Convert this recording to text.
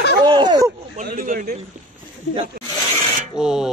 ओ।